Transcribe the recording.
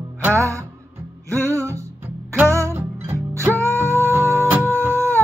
I lose control.